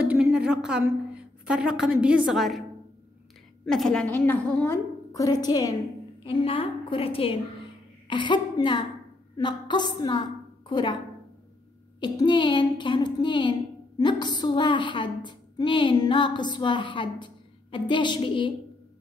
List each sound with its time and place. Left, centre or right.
0.0 s a woman's voice: centre
3.6 s a woman's voice: centre
12.0 s a woman's voice: centre